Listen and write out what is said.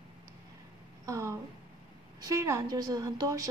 虽然就是很多时。